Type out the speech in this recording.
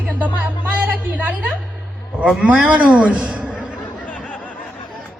কিন্তু মায়েরা কি নারী না? মায়া মানুষ।